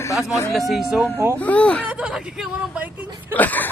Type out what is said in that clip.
Taas mo sila siso, oh. Ito lagi ka mo ng Vikings.